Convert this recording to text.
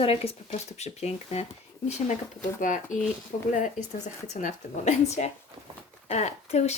Wzorek jest po prostu przepiękny. Mi się mega podoba i w ogóle jestem zachwycona w tym momencie. A tył.